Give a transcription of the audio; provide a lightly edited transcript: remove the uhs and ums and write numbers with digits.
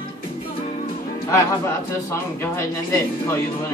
Alright, how about after this song, go ahead and end it and call you the winner.